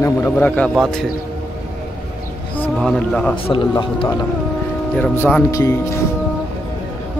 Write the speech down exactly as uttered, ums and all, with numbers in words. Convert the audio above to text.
मुनव्वरा का बात है। सुभान अल्लाह सल्लल्लाहु ताला। ये रमज़ान की।